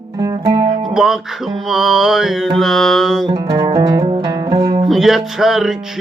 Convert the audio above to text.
Bakma öyle, yeter ki.